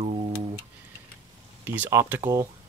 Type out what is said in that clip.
These optical.